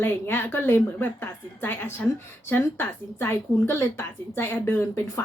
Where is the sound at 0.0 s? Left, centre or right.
Left.